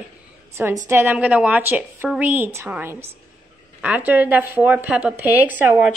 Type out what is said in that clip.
So instead, I'm gonna watch it 3 times. After the 4 Peppa Pigs, I watch.